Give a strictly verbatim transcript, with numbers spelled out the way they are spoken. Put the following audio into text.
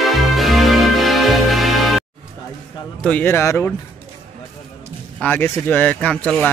तो ये रहा रोड, आगे से जो है काम चल रहा है।